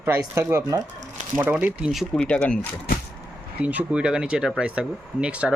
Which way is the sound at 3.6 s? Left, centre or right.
Right.